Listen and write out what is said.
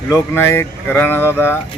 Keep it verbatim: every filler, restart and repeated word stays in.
Loknayak Ranadada.